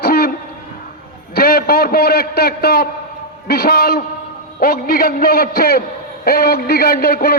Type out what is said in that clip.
যে পরপর একটা একটা বিশাল অগ্নিকাণ্ড হচ্ছে, এই অগ্নিকাণ্ডের কোনো